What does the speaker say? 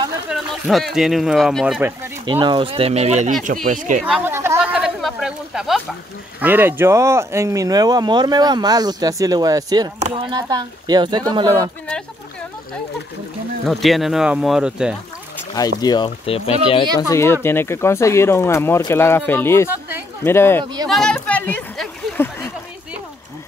No tiene un nuevo amor, pues. Y no, usted me había dicho, pues, que... Vamos, te puedo hacer la misma pregunta, vos. Mire, yo en mi nuevo amor me va mal, usted así le voy a decir. Jonathan. ¿Y a usted cómo le va? Opinar eso porque yo no tengo. No tiene nuevo amor usted. Ay, Dios, usted yo pensé que ya había conseguido, tiene que conseguir un amor que la haga feliz. Mire, ve. No es feliz, es que yo feliz con mis hijos.